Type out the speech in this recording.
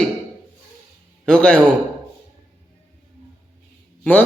हो काय हो मग?